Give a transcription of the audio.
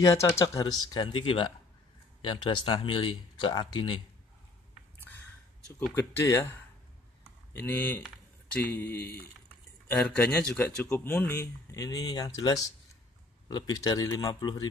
Ya cocok, harus ganti ki Pak, yang 2,5 mili ke aki nih. Cukup gede ya. Ini di harganya juga cukup muni. Ini yang jelas lebih dari 50.000.